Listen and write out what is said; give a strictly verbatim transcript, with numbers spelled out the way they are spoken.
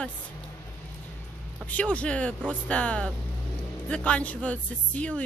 Вообще уже просто заканчиваются силы.